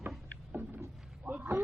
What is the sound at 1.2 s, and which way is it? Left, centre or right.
Speech, right.